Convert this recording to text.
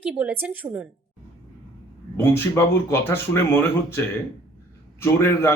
কি বলেছেন শুনুন। বংশীবাবুর কথা শুনে মনে হচ্ছে চোরের।